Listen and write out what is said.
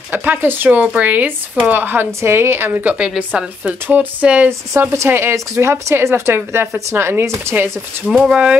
A pack of strawberries for Hunty, and we've got baby leaf salad for the tortoises. Some potatoes, because we have potatoes left over there for tonight, and these are potatoes for tomorrow.